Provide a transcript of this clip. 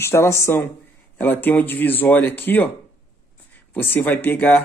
Instalação. Ela tem uma divisória aqui, ó. Você vai pegar.